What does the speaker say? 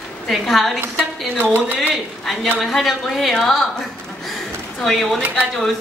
네, 가을이 시작되는 오늘 안녕을 하려고 해요. 저희 오늘까지 올